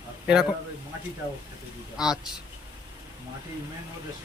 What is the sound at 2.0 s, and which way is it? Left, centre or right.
Speech, centre.